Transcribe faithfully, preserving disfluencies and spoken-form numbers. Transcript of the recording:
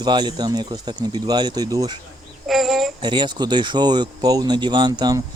Підвалі там якось так, на підвалі той душ. Угу. Різко дійшов, як впав на диван там.